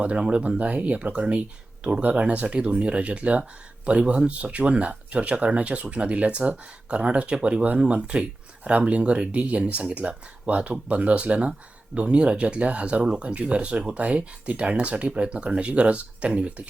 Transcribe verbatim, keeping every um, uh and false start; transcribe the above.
वादळामुळे बंद आहे. या प्रकरणी तोडगा काढण्यासाठी दोन्ही राज्यातल्या परिवहन सचिवांना चर्चा करण्याच्या सूचना दिल्याचं कर्नाटकचे परिवहन मंत्री रामलिंग रेड्डी यांनी सांगितलं. वाहतूक बंद असल्यानं दोन्ही राज्यातल्या हजारो लोकांची गैरसोय होत आहे. ती टाळण्यासाठी प्रयत्न करण्याची गरज त्यांनी व्यक्त केली.